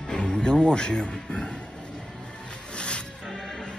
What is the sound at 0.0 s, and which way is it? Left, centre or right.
Music, left.